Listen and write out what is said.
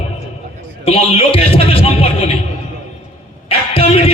তোমার লোকের সাথে সম্পর্ক নেই। একটা মিটিং।